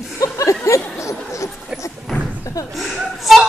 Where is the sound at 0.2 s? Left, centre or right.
Left.